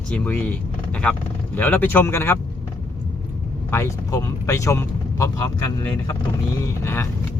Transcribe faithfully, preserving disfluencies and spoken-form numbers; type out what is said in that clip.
จีนบุรีนะครับ เดี๋ยวเราไปชมกันนะครับ ไปผมไปชมพร้อมๆกันเลยนะครับ ตรงนี้นะฮะ